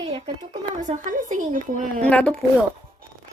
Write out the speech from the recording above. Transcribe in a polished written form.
약간 조그마면서 하늘색인 게 보여요. 나도 보여.